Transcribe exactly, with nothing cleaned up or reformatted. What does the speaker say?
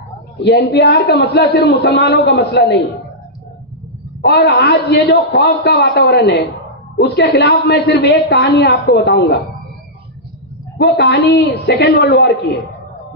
ये एनपीआर का मसला सिर्फ मुसलमानों का मसला नहीं है। और आज ये जो खौफ का वातावरण है, उसके खिलाफ मैं सिर्फ एक कहानी आपको बताऊंगा। वो कहानी second world war की है।